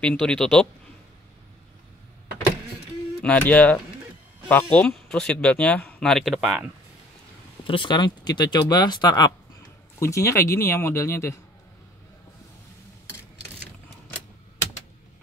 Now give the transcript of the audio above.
Pintu ditutup. Nah, dia vakum, terus seatbeltnya narik ke depan. Terus sekarang kita coba start up. Kuncinya kayak gini ya modelnya tuh.